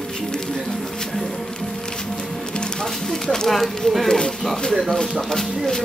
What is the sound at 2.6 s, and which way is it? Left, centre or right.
Music, left.